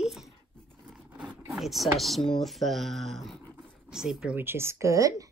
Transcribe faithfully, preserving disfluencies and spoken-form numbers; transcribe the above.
It's a smooth uh, zipper, which is good.